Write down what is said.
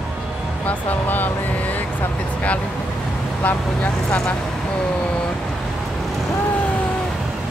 Masalah alik, cantik sekali lampunya di sana. Oh.